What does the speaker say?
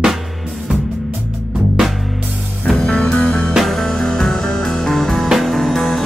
(no speech)